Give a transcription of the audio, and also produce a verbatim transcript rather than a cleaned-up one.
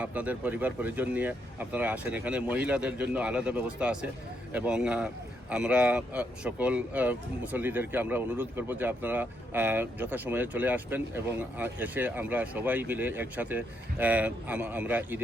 আপনাদের পরিবার পরিজন নিয়ে আপনারা আসেন। এখানে মহিলাদের জন্য আলাদা ব্যবস্থা আছে এবং আহ, আমরা আহ, সকল আহ, মুসল্লিদেরকে আমরা অনুরোধ করব যে আপনারা আহ, যথাসময়ে চলে আসবেন এবং আহ, এসে আমরা সবাই মিলে একসাথে আহ, আম- আমরা ঈদের।